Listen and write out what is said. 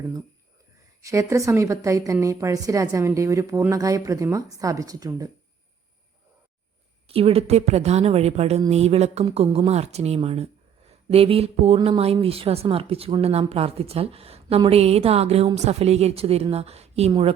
ക്ഷേത്ര സമീപത്തായി തന്നെ പഴശ്ശിരാജാവിന്റെ ഒരു പൂർണ്ണകായ പ്രതിമ സ്ഥാപിച്ചിട്ടുണ്ട്. ഇവിടുത്തെ പ്രധാന വഴിപാട് നെയ്വിളക്കും കുങ്കുമ അർച്ചനയുമാണ്. ദേവിയിൽ പൂർണ്ണമായും വിശ്വാസം അർപ്പിച്ചുകൊണ്ട് നാം പ്രാർത്ഥിച്ചാൽ നമ്മുടെ ഏത് ആഗ്രഹവും സഫലീകരിച്ചു തരുന്ന ഈ.